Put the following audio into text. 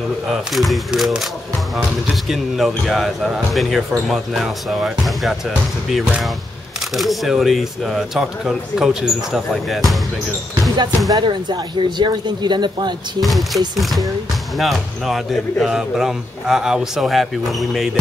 A few of these drills and just getting to know the guys. I've been here for a month now, so I've got to be around the facilities, talk to coaches and stuff like that, so it's been good. You got some veterans out here. Did you ever think you'd end up on a team with Jason Terry? No, I didn't. But I was so happy when we made that.